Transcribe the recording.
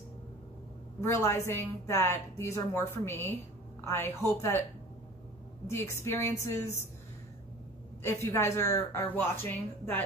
Realizing that these are more for me. I hope that the experiences, if you guys are watching, that